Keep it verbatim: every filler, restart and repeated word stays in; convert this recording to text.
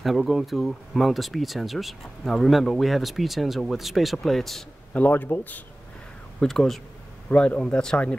Now we're going to mount the speed sensors. Now remember, we have a speed sensor with spacer plates and large bolts, which goes right on that side.